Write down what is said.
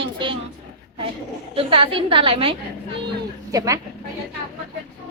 เก่ง ลืมตาซิมตาไหลไหม เจ็บไหม?